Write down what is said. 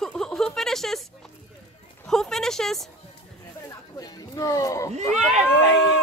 Who finishes? Who finishes? No. Yeah!